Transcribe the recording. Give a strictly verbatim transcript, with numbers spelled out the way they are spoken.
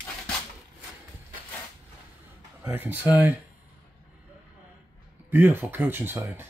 Back inside. Beautiful coach inside.